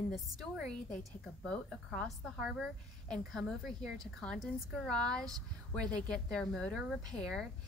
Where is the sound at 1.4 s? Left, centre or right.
Centre.